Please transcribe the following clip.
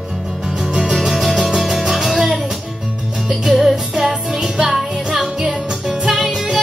I'm letting the goods pass me by, and I'm getting tired.